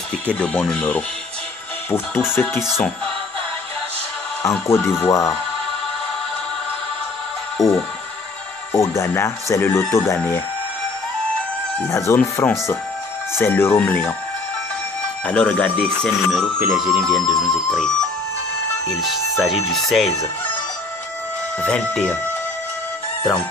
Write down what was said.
De bons numéros. Pour tous ceux qui sont en Côte d'Ivoire ou au Ghana, c'est le loto ghanéen. La zone France, c'est l'euro million. Alors regardez ces numéros que les génies viennent de nous écrire. Il s'agit du 16, 21, 30.